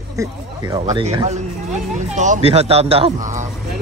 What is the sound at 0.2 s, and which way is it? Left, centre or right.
Speech, centre.